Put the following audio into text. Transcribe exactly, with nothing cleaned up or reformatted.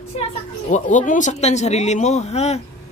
Wa- wag mong saktan sarili mo, ha?